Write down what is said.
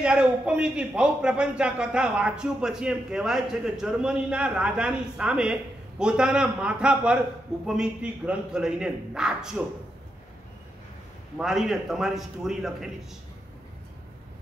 જ્યારે ઉપમિતિ ભવ પ્રપંચા કથા વાંચ્યું પછી એમ કહેવાય છે કે જર્મનીના રાજાની સામે પોતાના માથા પર ઉપમિતિ ગ્રંથ લઈને નાચ્યો. મારીને તમારી સ્ટોરી લખેલી છે.